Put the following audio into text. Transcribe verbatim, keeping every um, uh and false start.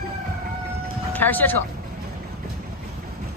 开始卸车。